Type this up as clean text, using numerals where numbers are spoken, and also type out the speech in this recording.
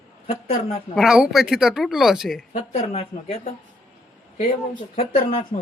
ખતરનાક. પણ આ ઉપરથી તો તૂટલો છે. ખતરનાક નો કેતો કયો બોલ છો? ખતરનાક નો.